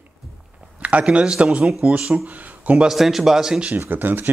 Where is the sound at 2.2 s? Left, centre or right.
Right.